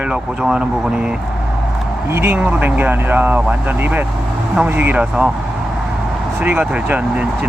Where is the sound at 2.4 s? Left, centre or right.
Right.